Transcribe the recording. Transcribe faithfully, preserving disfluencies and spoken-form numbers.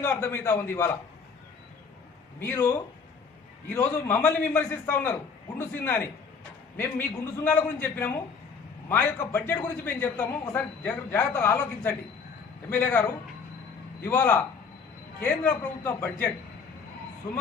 అర్థమవుతా ఉంది. ఇవాళ మీరు ఈరోజు మమ్మల్ని విమర్శిస్తూ ఉన్నారు గుండు సున్నా అని. మేము మీ గుండు సున్నాల గురించి చెప్పినాము, మా యొక్క బడ్జెట్ గురించి మేము చెప్తాము. ఒకసారి జాగ్రత్తగా ఆలోచించండి ఎమ్మెల్యే గారు. ఇవాళ కేంద్ర ప్రభుత్వ బడ్జెట్.